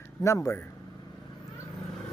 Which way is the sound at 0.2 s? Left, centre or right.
Left.